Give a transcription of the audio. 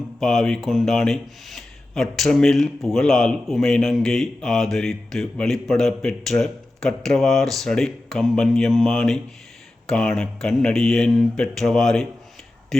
பாவி கொண்டானை அற்றமில் புகழால் உமை நங்கை ஆதரித்து வழிபடப் பெற்ற கற்றவார் சடைக் கம்பன் எம்மானை காணக் கண்ணடியேன் பெற்றவாறே.